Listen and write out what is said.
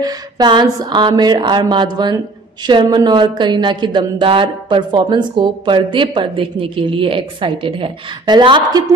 Fans Aamir, are Madhavan, Sharman और करीना की दमदार परफॉर्मेंस को पर्दे पर देखने के लिए एक्साइटेड है। वेल, आप कितने